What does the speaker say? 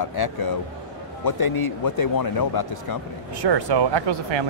Echo, what they need, what they want to know about this company. Sure. So Echo's a family